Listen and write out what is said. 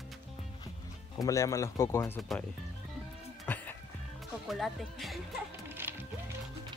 ¿Cómo le llaman los cocos en su país? Cocolate.